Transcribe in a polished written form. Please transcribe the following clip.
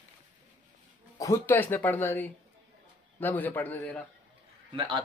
खुद तो इसने पढ़ना नहीं ना मुझे पढ़ने दे रहा। मैं।